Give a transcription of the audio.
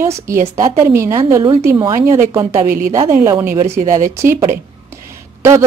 Y está terminando el último año de contabilidad en la Universidad de Chipre. Todo.